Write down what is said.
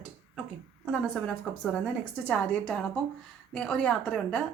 Okay, അതാണ് seven of cups പറയുന്നത്. Next chariot ആണ്. അപ്പോൾ ഒരു യാത്രയുണ്ട്.